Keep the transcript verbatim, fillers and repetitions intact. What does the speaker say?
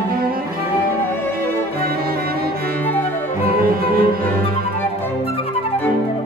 (no speech)